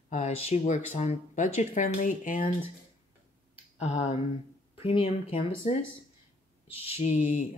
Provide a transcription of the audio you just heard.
She works on budget-friendly and premium canvases. She